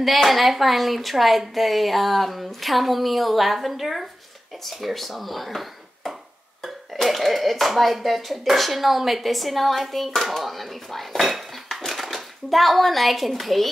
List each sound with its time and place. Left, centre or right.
0.0 s speech: centre